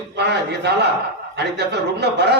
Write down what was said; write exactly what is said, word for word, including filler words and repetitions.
हे झाला आणि त्याचा रुग्ण बरा.